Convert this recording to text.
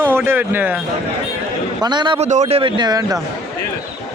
ఒకటే పెట్టినవే పండగ పొద్దు ఒకటే పెట్టినావే అంట.